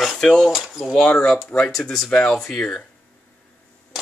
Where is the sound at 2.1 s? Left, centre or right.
Centre.